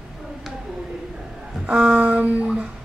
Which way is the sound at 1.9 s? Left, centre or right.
Right.